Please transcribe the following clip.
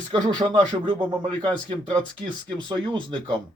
Скажу, що нашим любим американським троцкістським союзникам.